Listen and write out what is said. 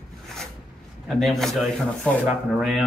And then we'll go kind of fold it up and around.